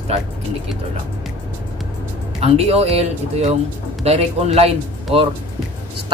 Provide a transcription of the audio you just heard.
Start indicator lamp. Ang DOL, ito yung direct online or